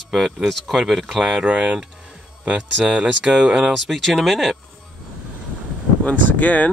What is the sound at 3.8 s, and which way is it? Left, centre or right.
Speech, centre.